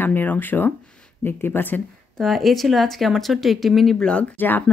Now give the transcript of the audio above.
সামনের অংশ দেখতেই পাচ্ছেন। তো এই ছিল আজকে আমার ছোট্ট একটি মিনি ব্লগ, যা আপনার।